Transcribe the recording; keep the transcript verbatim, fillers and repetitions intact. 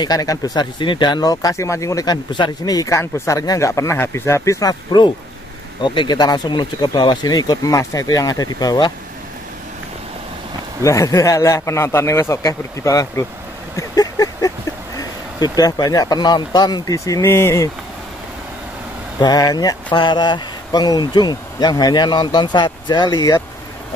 Ikan-ikan besar di sini dan lokasi mancing ikan besar di sini, ikan besarnya nggak pernah habis-habis, Mas Bro. Oke, kita langsung menuju ke bawah sini, ikut masnya itu yang ada di bawah. Lah lah lah, penontonnya wes oke di bawah, Bro. Sudah banyak penonton di sini. Banyak para pengunjung yang hanya nonton saja, lihat.